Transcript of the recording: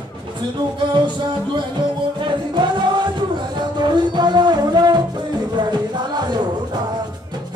Tinúkẹ́ ó ṣáájú ẹ lówó. Èdìgbò lọ́wọ́ jù ẹ̀yẹ torí bọ́lá òun ló ń pín ìgbẹ̀yìn láláyò ń ta.